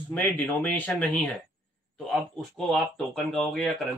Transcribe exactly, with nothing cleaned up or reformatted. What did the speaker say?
उसमें डिनोमिनेशन नहीं है, तो अब उसको आप टोकन कहोगे या करेंसी।